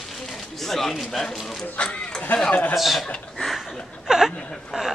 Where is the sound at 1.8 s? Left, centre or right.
Left.